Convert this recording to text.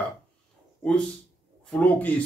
उस फ्लो की।